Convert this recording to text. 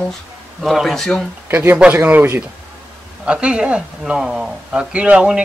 Otra pensión. ¿Qué tiempo hace que no lo visita? Aquí, no, aquí la única.